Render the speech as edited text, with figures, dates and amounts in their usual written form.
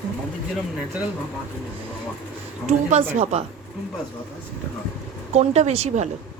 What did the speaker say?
আমাদের যেরকম ন্যাচারাল ভাপা বাবা, টুম্পাস ভাপা। টুম্পাস ভাপা সেটা নয়। কোনটা বেশি ভালো?